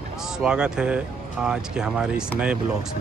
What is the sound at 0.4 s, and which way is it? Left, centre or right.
Speech, centre.